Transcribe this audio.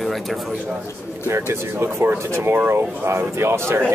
Right there for you. Eric, as you look forward to tomorrow with the All-Star